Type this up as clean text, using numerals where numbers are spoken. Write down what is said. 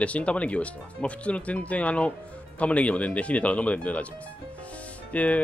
で、新玉ねぎ用意してます。まあ、普通の全然玉ねぎでも全然ひねたらのも全然大丈夫です。で、